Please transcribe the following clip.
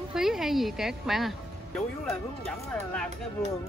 Phí hay gì cả các bạn à. Chủ yếu là hướng dẫn làm cái vườn.